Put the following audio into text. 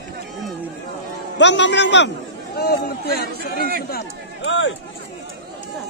Bam, bam, bam, bam.